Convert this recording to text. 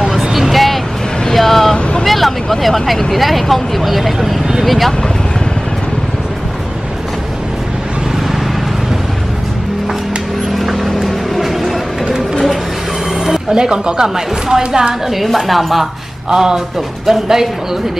Skincare. Thì không biết là mình có thể hoàn thành được thử thách hay không thì mọi người hãy cùng đi với mình nhé. Ở đây còn có cả máy soi da nữa, nếu như bạn nào mà kiểu gần đây thì mọi người có thể.